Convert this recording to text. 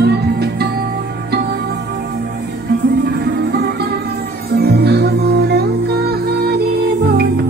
ভাবনা কাহারে।